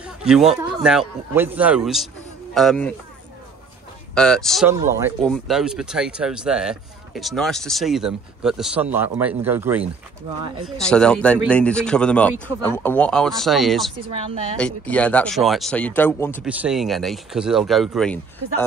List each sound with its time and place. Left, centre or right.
0.0 s speech: centre
4.1 s speech: centre
14.0 s a woman's voice: centre
14.6 s speech: centre